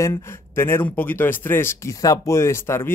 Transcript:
Tener un poquito de estrés quizá puede estar bien.